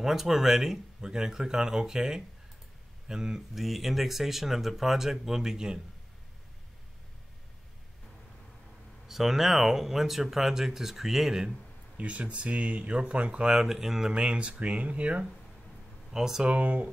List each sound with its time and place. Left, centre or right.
0.0 s speech: centre
3.5 s speech: centre
9.0 s speech: centre
12.0 s speech: right
16.1 s speech: centre
16.4 s speech: right